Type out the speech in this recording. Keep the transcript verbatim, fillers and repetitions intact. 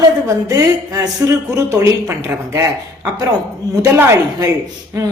அல்லது வந்து சிறு குறு தொழில் பண்றவங்க, அப்புறம் முதலாளிகள்.